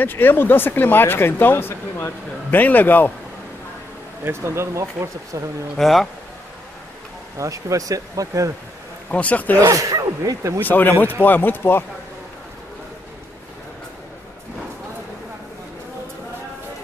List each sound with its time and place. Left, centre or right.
0.0 s speech: left
4.2 s speech: right
5.8 s speech: centre
7.3 s speech: right
9.1 s speech: left
9.6 s speech: right
10.6 s speech: left